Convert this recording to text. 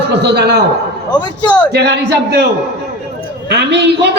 করছো জানাও। অবশ্যই। টাকার হিসাব দেও। আমি এই কথা।